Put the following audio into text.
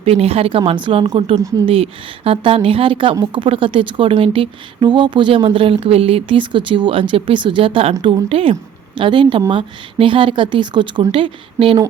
నిహారిక మనసులో అనుకుంటుంది. అత్త, నిహారిక ముక్కు పుడక తెచ్చుకోవడం ఏంటి, నువ్వో పూజా మందిరానికి వెళ్ళి తీసుకొచ్చివు అని చెప్పి సుజాత అంటూ ఉంటే, అదేంటమ్మా నిహారిక తీసుకొచ్చుకుంటే నేను